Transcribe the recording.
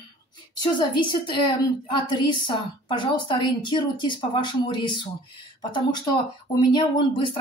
Все зависит от риса. Пожалуйста, ориентируйтесь по вашему рису, потому что у меня он быстро.